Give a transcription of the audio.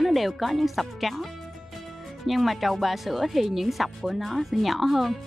Nó đều có những sọc trắng. Nhưng mà trầu bà sữa thì những sọc của nó sẽ nhỏ hơn.